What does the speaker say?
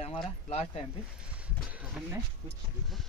हमारा last time पे तो हमने कुछ देखो।